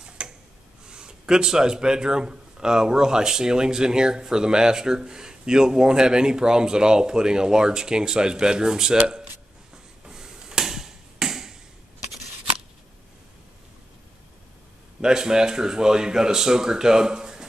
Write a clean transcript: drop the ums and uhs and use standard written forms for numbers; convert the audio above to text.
Good sized bedroom, real high ceilings in here for the master. You won't have any problems at all putting a large king size bedroom set. Nice master as well. You've got a soaker tub.